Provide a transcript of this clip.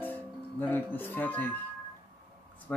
Level ist fertig.